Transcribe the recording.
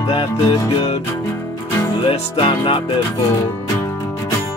That the good list are not before.